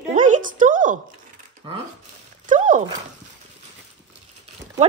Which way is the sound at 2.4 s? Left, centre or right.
Right.